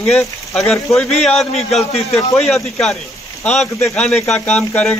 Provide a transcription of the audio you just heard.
अगर कोई भी आदमी गलती से कोई अधिकारी आंख दिखाने का काम करेगा।